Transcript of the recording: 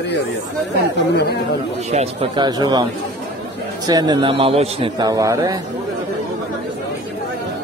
Сейчас покажу вам цены на молочные товары.